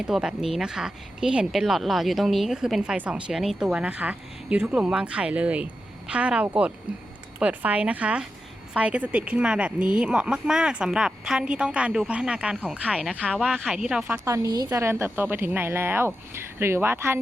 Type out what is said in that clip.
ตัวแบบนี้นะคะ ที่เห็นเป็นหลอดๆอยู่ตรงนี้ก็คือเป็นไฟส่องเชื้อในตัวนะคะ อยู่ทุกหลุมวางไข่เลย ถ้าเรากด เปิดไฟนะคะ ไฟก็จะติดขึ้นมาแบบนี้เหมาะมากๆสำหรับท่านที่ต้องการดูพัฒนาการของไข่นะคะ ว่าไข่ที่เราฟักตอนนี้เจริญเติบโตไปถึงไหนแล้ว หรือว่าท่าน